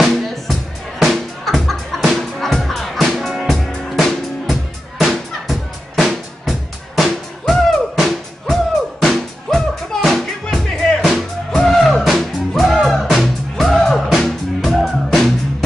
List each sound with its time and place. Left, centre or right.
0.0 s music: centre